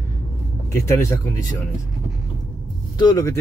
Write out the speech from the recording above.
Que está en esas condiciones. Todo lo que te